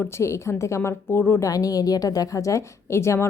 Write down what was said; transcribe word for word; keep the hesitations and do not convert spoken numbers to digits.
করছি, এখান থেকে আমার পুরো ডাইনিং এরিয়াটা দেখা যায়। এই যে আমার।